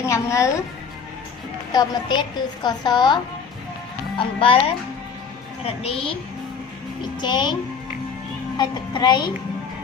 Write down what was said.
ញ៉ាំងៅតបមកទៀតគឺស្ករសអំបិលរឌីប៊ីចេងហើយទឹកត្រី។